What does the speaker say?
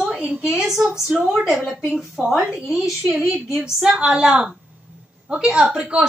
So in case of slow developing fault, initially it gives an alarm. Okay, a precaution.